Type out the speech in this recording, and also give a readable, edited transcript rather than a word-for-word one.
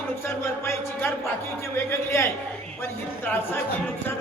नुकसान भरपाईची, कारण बाकीची वेगवेगळी आहे, पण ही त्रासाची नुकसान.